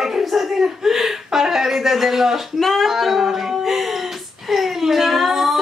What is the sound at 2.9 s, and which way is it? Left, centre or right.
Music, centre.